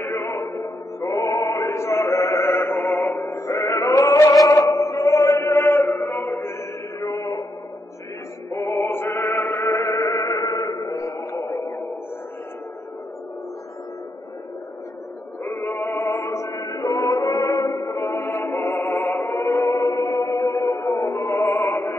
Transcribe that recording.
Soli saremo e là, gioiello mio, ci sposeremo. Placido.